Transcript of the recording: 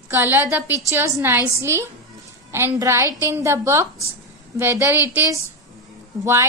Color the pictures nicely and write in the box whether it is white.